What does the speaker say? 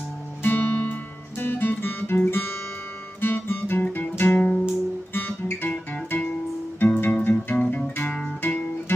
(no speech)